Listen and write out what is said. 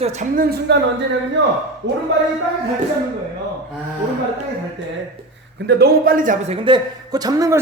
잡는 순간 언제냐면요. 오른발이 땅에 닿을 때 잡는 거예요. 오른발이 땅에 닿을 때. 근데 너무 빨리 잡으세요. 근데 그 잡는 걸.